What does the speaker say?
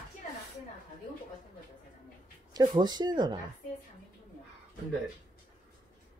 낙지나 낙새나 가격은 똑같은 거죠, 사장님. 그거 신어라. 낙새 3인분이요. 근데.